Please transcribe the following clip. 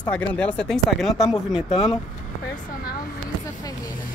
Instagram dela, você tem Instagram, tá movimentando. Personal Luísa Ferreira.